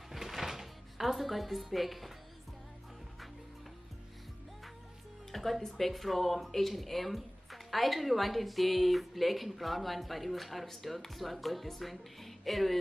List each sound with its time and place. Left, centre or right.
0.1 s music: centre
5.3 s speech: centre